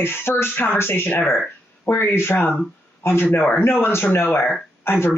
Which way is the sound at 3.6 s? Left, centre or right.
Left.